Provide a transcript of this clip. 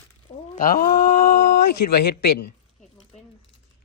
โอ้ ตาย คิดว่าเฮ็ดเป็น เฮ็ดบ่เป็น